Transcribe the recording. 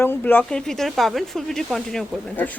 ব্লকের ভিতরে পাবেন। Full video continue করবেন। তো।